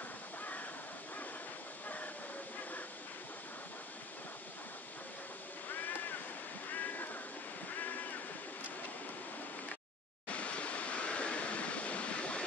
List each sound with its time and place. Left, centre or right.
5.7 s waves: left
10.2 s waves: left